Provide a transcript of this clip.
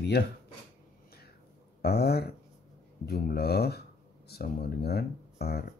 Ya. R jumlah sama dengan R.